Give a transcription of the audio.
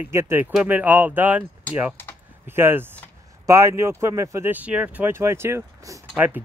Get the equipment all done, you know, because buying new equipment for this year, 2022, might be